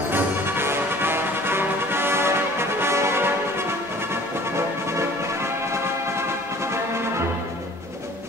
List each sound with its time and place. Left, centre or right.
0.1 s music: right